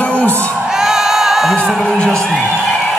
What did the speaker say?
A vy jste byli úžasní.